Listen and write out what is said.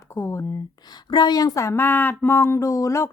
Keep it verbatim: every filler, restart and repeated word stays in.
คุณ เรายังสามารถมองดูโลก